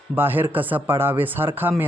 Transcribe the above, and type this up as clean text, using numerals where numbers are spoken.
बाहेर कसा पडावे सारखा.